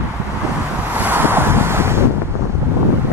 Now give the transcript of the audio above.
(no speech)